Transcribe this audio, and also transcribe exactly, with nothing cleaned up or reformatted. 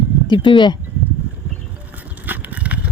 Tipiwe.